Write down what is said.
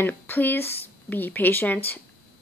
And please be patient.